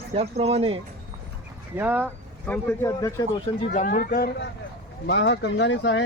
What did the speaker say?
त्याचप्रमाणे या संस्थेचे अध्यक्ष रोशनजी जांभूळकर, महा कंगाने साहेब.